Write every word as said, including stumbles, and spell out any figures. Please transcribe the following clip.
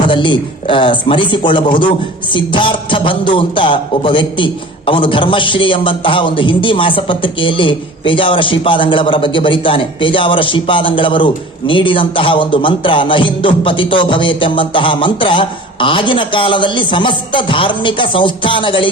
ಸಂದರ್ಭದಲ್ಲಿ ಆ, ಸ್ಮರಿಸಿಕೊಳ್ಳಬಹುದು. ಸಿದ್ಧಾರ್ಥ ಬಂಧು ಅಂತ ಒಬ್ಬ ವ್ಯಕ್ತಿ, ಅವನು ಧರ್ಮಶ್ರೀ ಎಂಬಂತಹ ಒಂದು ಹಿಂದಿ ಮಾಸಪತ್ರಿಕೆಯಲ್ಲಿ ಪೇಜಾವರ ಶ್ರೀಪಾದಂಗಳವರ ಬಗ್ಗೆ ಬರೀತಾನೆ. ಪೇಜಾವರ ಶ್ರೀಪಾದಂಗಳವರು ನೀಡಿದಂತಹ ಒಂದು ಮಂತ್ರ ನ ಹಿಂದೂ ಪತಿತೋ ಭವೇತ್ ಎಂಬಂತಹ ಮಂತ್ರ ಆಗಿನ ಕಾಲದಲ್ಲಿ ಸಮಸ್ತ ಧಾರ್ಮಿಕ ಸಂಸ್ಥಾನಗಳಿಗೆ.